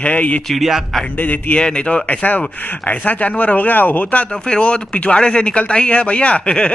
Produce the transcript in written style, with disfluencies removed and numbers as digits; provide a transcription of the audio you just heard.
है ये चिड़िया अंडे देती है, नहीं तो ऐसा जानवर हो गया होता तो फिर वो तो पिछवाड़े से निकलता ही है भैया।